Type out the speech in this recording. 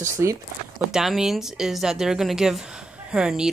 To sleep. What that means is that they're gonna give her a needle.